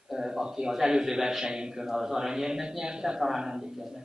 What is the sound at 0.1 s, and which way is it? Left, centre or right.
A man's voice, centre.